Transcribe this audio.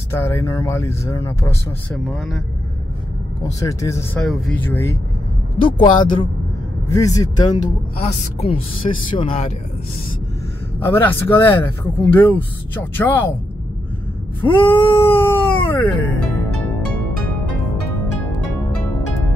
Estar aí normalizando na próxima semana. Com certeza sai o vídeo aí do quadro Visitando as Concessionárias. Abraço, galera. Ficou com Deus. Tchau, tchau. Fui!